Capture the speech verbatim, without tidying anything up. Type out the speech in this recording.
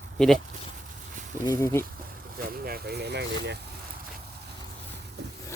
พี่เด้ พี่พี่พี่ เดี๋ยวมันยางไปไหนมั่งเลยเนี่ย